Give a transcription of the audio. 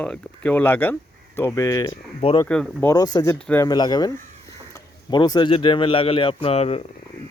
কেউ লাগান, তবে বড় সাইজের ড্রামে লাগাবেন। বড় সাইজের ড্রামে লাগালে আপনার